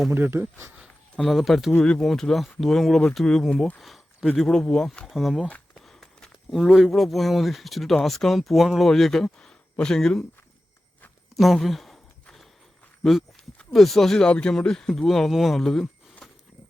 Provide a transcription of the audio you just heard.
വേണ്ടിയിട്ട്. അല്ലാതെ പരുത്തിക്കുഴി വഴി പോകാൻ പറ്റില്ല. ദൂരം കൂടെ പരുത്തിക്കുഴി പോകുമ്പോൾ അപ്പോൾ ഇതിൽ കൂടെ പോവാം. അതാകുമ്പോൾ ഉള്ള വഴി കൂടെ പോയാൽ മതി. ഇച്ചിരി ടാസ്ക്കാണ് പോകാനുള്ള വഴിയൊക്കെ. പക്ഷേ എങ്കിലും നമുക്ക് ബസ് കാശ് ലാഭിക്കാൻ വേണ്ടി ദൂരെ നടന്നു പോകാൻ നല്ലത്.